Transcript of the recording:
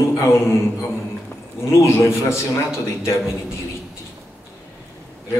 A un uso inflazionato dei termini diritti.